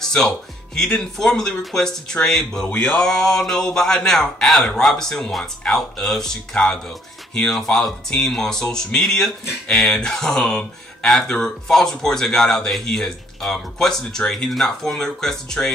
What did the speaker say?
So he didn't formally request a trade, but we all know by now Allen Robinson wants out of Chicago. He unfollowed the team on social media, and after false reports that got out that he has requested a trade, he did not formally request a trade.